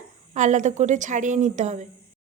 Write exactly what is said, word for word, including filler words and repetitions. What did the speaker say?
আলাদা করে ছাড়িয়ে নিতে হবে।